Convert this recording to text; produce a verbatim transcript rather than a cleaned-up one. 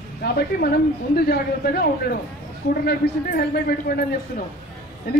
కాబట్టి మనం ముందు జాగ్రత్తగా ఉండడం. స్కూటర్ నడిపిస్తుంటే హెల్మెట్ పెట్టుకోండి అని చెప్తున్నాం.